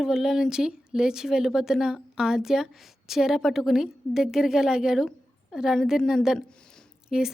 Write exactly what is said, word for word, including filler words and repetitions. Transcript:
ఒళ్ళో నుంచి లేచి వెళ్ళిపోతున్న ఆద్య చీర పట్టుకుని దగ్గరగా లాగాడు రణధీర్ నందన్. ఈ.